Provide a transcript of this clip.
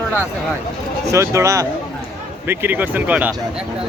14টা। বিক্রি করছেন কয়টা?